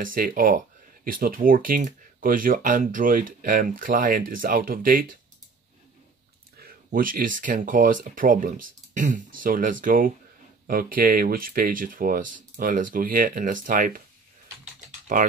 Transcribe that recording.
Say, oh, it's not working because your Android client is out of date, which is can cause problems. So let's go. Okay, which page it was? Oh, let's go here and let's type.